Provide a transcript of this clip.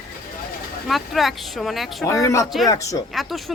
মাত্র 100, মানে 100 টাকা। মাত্র 100। এত।